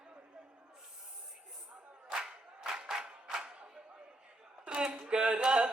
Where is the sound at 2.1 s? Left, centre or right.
Right.